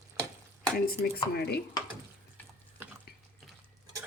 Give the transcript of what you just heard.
Friends, mix ಮಾಡಿ.